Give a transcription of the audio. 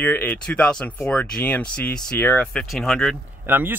Here, a 2004 GMC Sierra 1500, and I'm using